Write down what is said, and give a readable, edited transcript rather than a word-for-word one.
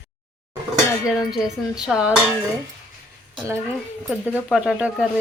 మధ్యాహ్నం చేసిన చారు ఉంది, అలాగే కొద్దిగా పొటాటో కర్రీ.